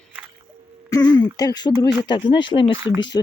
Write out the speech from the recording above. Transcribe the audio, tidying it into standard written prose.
Так що, друзі, так, знайшли ми собі сьогодні.